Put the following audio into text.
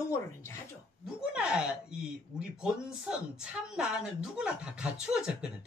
이런 거를 이제 하죠. 누구나 이 우리 본성 참나는 누구나 다 갖추어졌거든.